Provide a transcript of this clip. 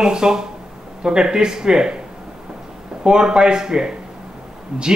મૂકશો? તો કે T square 4 pi square G.